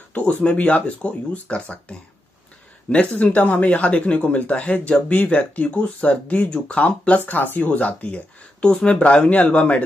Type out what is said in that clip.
तो उसमें भी आप इसको यूज कर सकते हैं। नेक्स्ट सिम्टम हमें यह देखने को मिलता है, जब भी व्यक्ति को सर्दी जुकाम प्लस खांसी हो जाती है तो उसमें ब्रायोनिया अल्बा।